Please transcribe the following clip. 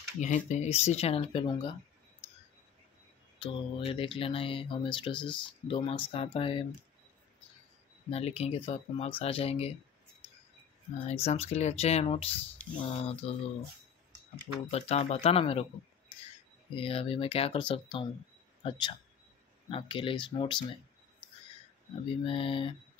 यहीं पे इसी चैनल पे लूँगा। तो ये देख लेना, ये होम्योस्टेसिस 2 मार्क्स का आता है, ना लिखेंगे तो आपको मार्क्स आ जाएंगे। एग्ज़ाम्स के लिए अच्छे हैं नोट्स, तो आपको बताना मेरे को ये अभी मैं क्या कर सकता हूँ अच्छा आपके लिए इस नोट्स में। अभी मैं।